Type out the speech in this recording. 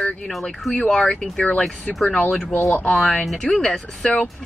You know, like who you are. I think they're like super knowledgeable on doing this. So